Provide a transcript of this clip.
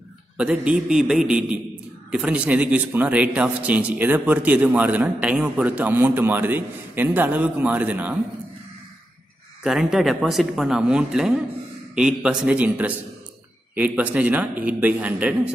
இப்போ dp by dt differentiation எதுக்கு use பண்ணால் rate of change. எதை பொறுத்து எது மாறுதுன்னா டைமை பொறுத்து அமௌண்ட்டு மாறுது. எந்த அளவுக்கு மாறுதுன்னா கரண்ட்டாக டெபாசிட் பண்ண அமௌண்ட்டில் 8% இன்ட்ரெஸ்ட், 8%னா 8 by 100.